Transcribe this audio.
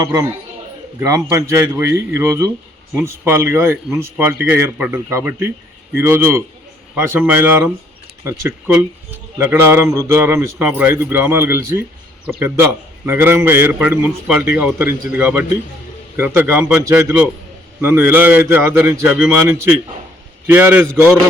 పురం గ్రామ పంచాయతీ పోయి ఈరోజు మున్సిపాలిటీగా ఏర్పడ్డది. కాబట్టి ఈరోజు పాశం మైలారం, మరి చిట్కుల్, లకడారం, రుద్రారం, ఇస్నాపురం 5 గ్రామాలు కలిసి ఒక పెద్ద నగరంగా ఏర్పడి మున్సిపాలిటీగా అవతరించింది. కాబట్టి గత గ్రామ పంచాయతీలో నన్ను ఎలాగైతే ఆదరించి అభిమానించి టీఆర్ఎస్.